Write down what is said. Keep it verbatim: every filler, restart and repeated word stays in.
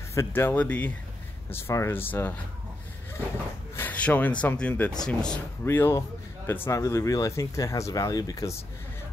Fidelity as far as uh, showing something that seems real, but it's not really real. I think that has a value because